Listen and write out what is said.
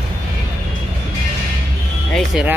Ay, sira.